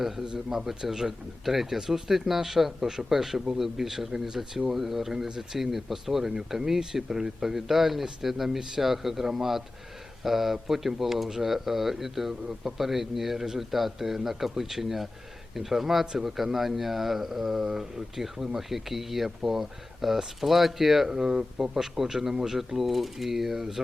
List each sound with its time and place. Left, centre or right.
0.3 s a man's voice: centre